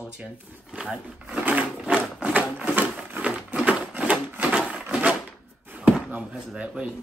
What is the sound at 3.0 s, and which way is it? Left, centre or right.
Wood, right.